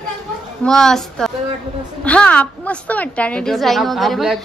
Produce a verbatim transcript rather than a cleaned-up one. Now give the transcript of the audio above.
मस्त. हा, मस्त वाटतं आणि डिझाईन वगैरे पण.